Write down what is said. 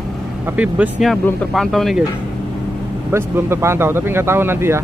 Tapi busnya belum terpantau nih guys. Bus belum terpantau, tapi nggak tahu nanti ya.